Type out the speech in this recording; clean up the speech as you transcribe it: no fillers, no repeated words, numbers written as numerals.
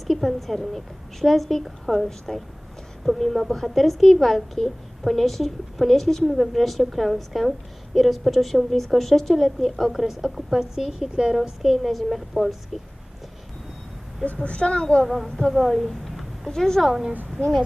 Pancernik Schleswig-Holstein. Pomimo bohaterskiej walki ponieśliśmy we wrześniu klęskę i rozpoczął się blisko sześcioletni okres okupacji hitlerowskiej na ziemiach polskich. Ze spuszczoną głową, powoli. Idzie żołnierz z niemieckim.